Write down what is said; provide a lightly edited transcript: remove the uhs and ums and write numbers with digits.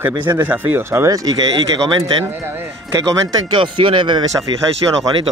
Que piensen desafíos, ¿sabes? Y que comenten. A ver, a ver. Que comenten qué opciones de desafíos hay, ¿sí o no, Juanito?